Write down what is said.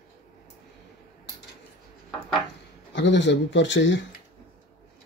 Arkadaşlar bu parçayı